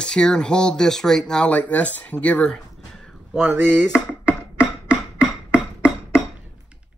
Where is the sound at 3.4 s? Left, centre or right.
Right.